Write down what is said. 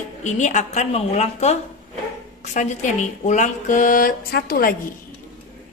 Ini akan mengulang ke selanjutnya nih, ulang ke satu lagi.